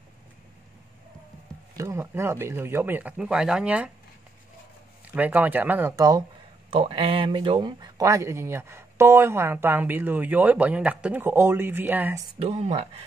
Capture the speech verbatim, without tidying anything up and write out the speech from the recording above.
Đúng không ạ? Nó là bị lừa dối bởi những đặc tính của ai đó nhé. Vậy câu này trả mắt là câu câu A mới đúng. Câu A là gì nhỉ? Tôi hoàn toàn bị lừa dối bởi những đặc tính của Olivia, đúng không ạ?